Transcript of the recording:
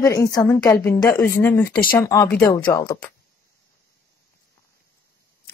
Bir insanın qəlbində özünə möhtəşəm abidə ucaldıb.